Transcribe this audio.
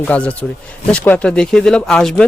গাজরা চুড়ি। জাস্ট কয়েকটা দেখিয়ে দিলাম, আসবেন।